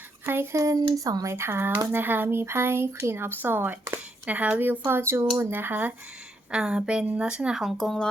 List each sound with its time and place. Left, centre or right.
0.5 s speech: right
1.9 s speech: right
4.3 s speech: right
5.4 s speech: right
6.5 s speech: centre
7.6 s speech: centre